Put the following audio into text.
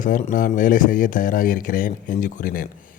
Sir, நான் வேலை செய்ய தயாராக இருக்கிறேன் என்று கூறினேன்.